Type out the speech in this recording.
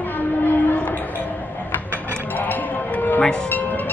Nice.